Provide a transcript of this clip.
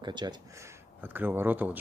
Качать. Открыл ворота, вот.